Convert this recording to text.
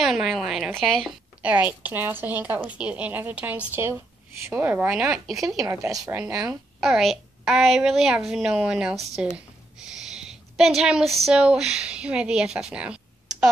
On my line, okay? Alright, can I also hang out with you in other times too? Sure, why not? You can be my best friend now. Alright, I really have no one else to spend time with, so you're my BFF now.